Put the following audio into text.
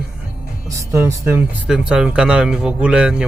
Z tym całym kanałem i w ogóle nie.